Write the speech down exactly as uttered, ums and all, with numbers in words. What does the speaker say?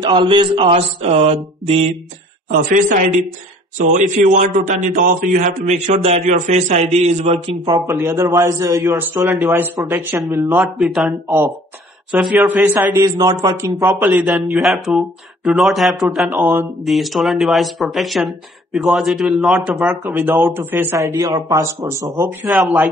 Always ask uh, the uh, Face I D. So if you want to turn it off, you have to make sure that your Face I D is working properly. Otherwise, uh, your stolen device protection will not be turned off. So if your Face I D is not working properly, then you have to do not have to turn on the stolen device protection, because it will not work without Face I D or passcode. So hope you have liked.